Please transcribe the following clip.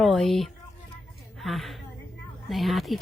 ร่อย หา ไหนหาที่